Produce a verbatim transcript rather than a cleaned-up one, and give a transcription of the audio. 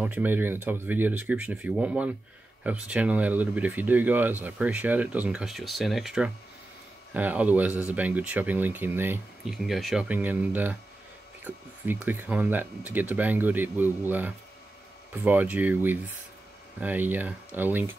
Multimeter in the top of the video description if you want one. Helps the channel out a little bit if you do, guys. I appreciate it. Doesn't cost you a cent extra. Uh, otherwise, there's a Banggood shopping link in there. You can go shopping, and uh, if you, if you click on that to get to Banggood, it will uh, provide you with a, uh, a link.